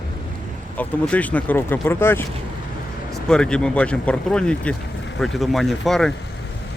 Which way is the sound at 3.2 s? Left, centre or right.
Centre.